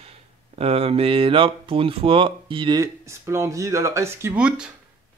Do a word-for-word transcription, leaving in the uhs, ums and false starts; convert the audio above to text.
Euh, mais là, pour une fois, il est splendide. Alors, est-ce qu'il boot?